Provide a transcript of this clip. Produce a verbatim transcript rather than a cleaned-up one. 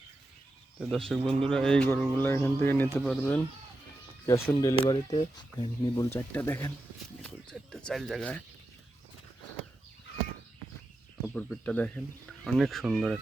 তো দর্শক বন্ধুরা, এই গরুগুলো এখান থেকে নিতে পারবেন ক্যাশ অন ডেলিভারিতে। নিপুল চারটা দেখেন, নিপুল চারটা চার জায়গায়। অপর পিঠটা দেখেন, অনেক সুন্দর।